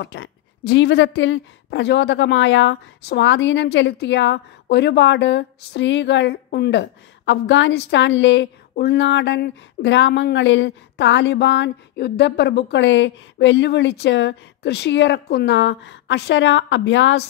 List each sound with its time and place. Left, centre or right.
0.0 s a woman's voice: left